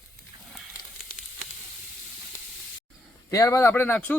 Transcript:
ત્યારબાદ આપણે નાખશું.